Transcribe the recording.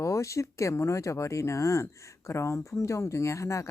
쉽게 무너져 버리는 그런 품종 중에 하나가.